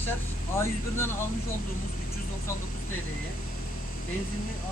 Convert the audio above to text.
A101'den almış olduğumuz 399 TL'ye benzinli.